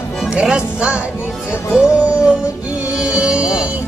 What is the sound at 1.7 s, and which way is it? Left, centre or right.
Music, centre.